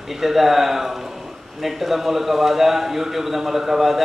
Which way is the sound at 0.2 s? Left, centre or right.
Centre.